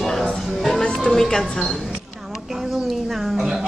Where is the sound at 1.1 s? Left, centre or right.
Centre.